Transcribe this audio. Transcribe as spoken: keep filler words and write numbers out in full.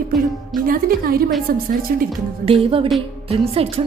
എപ്പോഴും നിനാദിന്റെ കാര്യമാണ് സംസാരിച്ചുകൊണ്ടിരിക്കുന്നത്. ദേവ് അവിടെ ഡ്രിങ്ക്സ് അടിച്ചോണ്ട്.